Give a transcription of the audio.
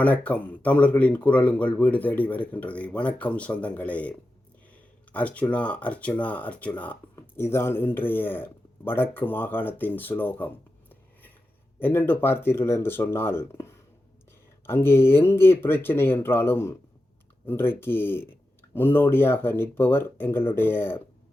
வணக்கம். தமிழர்களின் குரல் உங்கள் வீடு தேடி வருகின்றது. வணக்கம் சொந்தங்களே. அர்ச்சுனா அர்ச்சுனா அர்ச்சுனா, இதுதான் இன்றைய வடக்கு மாகாணத்தின் சுலோகம். என்னென்று பார்த்தீர்கள் என்று சொன்னால், அங்கே எங்கே பிரச்சனை என்றாலும் இன்றைக்கு முன்னோடியாக நிற்பவர் எங்களுடைய